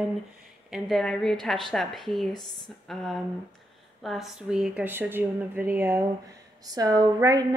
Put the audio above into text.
And then I reattached that piece last week. I showed you in the video. So right